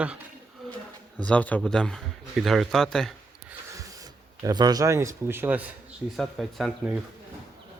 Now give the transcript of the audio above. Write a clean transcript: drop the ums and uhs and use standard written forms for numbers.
Завтра будемо підгортати. Врожайність вийшла 65 центнерів.